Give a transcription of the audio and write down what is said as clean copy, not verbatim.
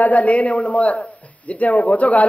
राजा लेने उण जिते वो गोचो घाल।